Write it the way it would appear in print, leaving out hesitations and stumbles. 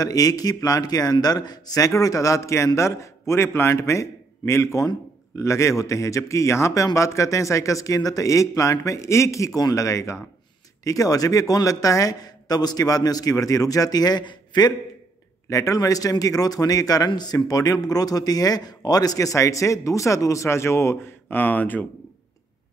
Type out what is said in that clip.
एक ही प्लांट के अंदर सैकड़ों की तादाद के अंदर पूरे प्लांट में मेल कोन लगे होते हैं, जबकि यहाँ पे हम बात करते हैं साइकस के अंदर तो एक प्लांट में एक ही कोन लगाएगा, ठीक है। और जब ये कोन लगता है तब उसके बाद में उसकी वृद्धि रुक जाती है। फिर लेटरल मेरिस्टेम की ग्रोथ होने के कारण सिम्पोडियल ग्रोथ होती है और इसके साइड से दूसरा दूसरा जो